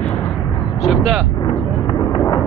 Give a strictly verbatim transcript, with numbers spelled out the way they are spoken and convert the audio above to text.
شفتها؟